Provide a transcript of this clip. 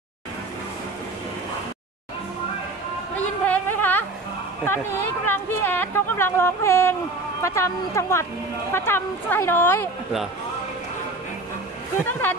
ได้ยินเพลงไหมคะ ตอนนี้กำลังพี่แอดเขากำลังร้องเพลงประจำจังหวัดประจำไทรน้อย เหรอ คือตั้งแต่